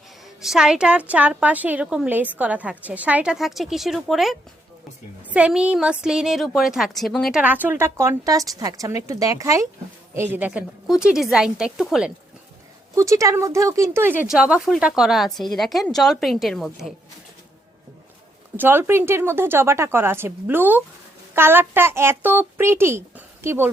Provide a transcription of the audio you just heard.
শাড়িটার চারপাশে এরকম লেস করা থাকছে। শাড়িটা থাকছে কিসের উপরে? সেমি মাসলিনের উপরে থাকছে এবং এটার আঁচলটা কন্ট্রাস্ট থাকছে। আমরা একটু দেখাই। এই যে দেখেন কুচি ডিজাইনটা একটু খোলেন। কুচিটার মধ্যেও কিন্তু এই যে জবা ফুলটা করা আছে। এই যে দেখেন জল প্রিন্টের মধ্যে জবাটা করা আছে। ব্লু কালারটা এত প্রিটি, কি বলবো।